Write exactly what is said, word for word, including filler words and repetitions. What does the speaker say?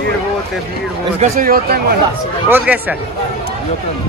भीड़ बहुत है, भीड़ बहुत। कोत गژھِ?